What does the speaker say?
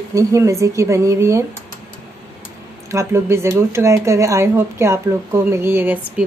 इतनी ही मज़े की बनी हुई है। आप लोग भी ज़रूर ट्राई करें। I hope कि आप लोग को मेरी ये रेसिपी।